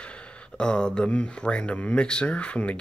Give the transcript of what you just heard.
The random mixer from the